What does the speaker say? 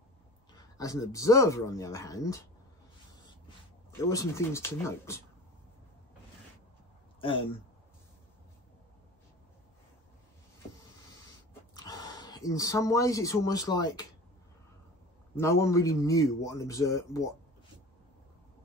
As an observer, on the other hand, there were some things to note. In some ways, it's almost like no one really knew what